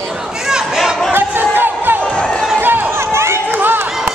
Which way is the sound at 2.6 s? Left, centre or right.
Right.